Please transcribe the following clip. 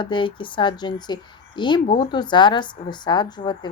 Деякі саджанці і буду зараз висаджувати.